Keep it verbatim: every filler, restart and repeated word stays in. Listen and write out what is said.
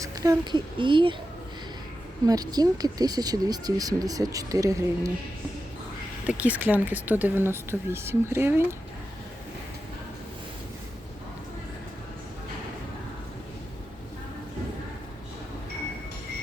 Склянки і мартінки тисяча двісті вісімдесят чотири гривні. Такі склянки сто дев'яносто вісім гривень.